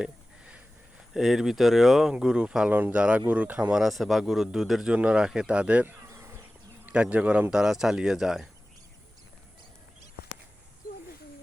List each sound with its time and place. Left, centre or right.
0.0 s sniff: centre
1.1 s speech: centre
6.1 s bee: right
6.8 s speech: centre